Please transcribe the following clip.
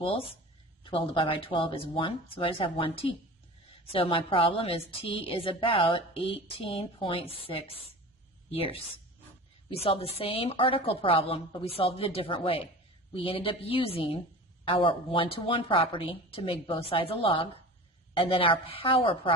Equals 12 divided by 12 is 1, so I just have 1t. So my problem is t is about 18.6 years. We solved the same article problem, but we solved it a different way. We ended up using our one-to-one property to make both sides a log, and then our power property.